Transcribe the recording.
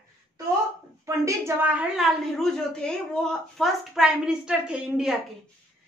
तो पंडित जवाहरलाल नेहरू जो थे वो first prime minister थे इंडिया के।